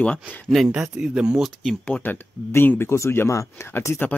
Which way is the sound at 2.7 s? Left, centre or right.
Left.